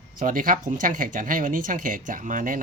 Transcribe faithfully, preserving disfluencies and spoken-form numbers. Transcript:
สวัสดีครับ ผมช่างแขกจัดให้วันนี้ช่างแขกจะมาแนะนำ